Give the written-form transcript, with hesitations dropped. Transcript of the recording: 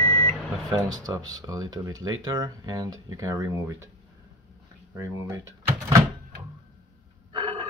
The fan stops a little bit later and you can remove it. Remove it.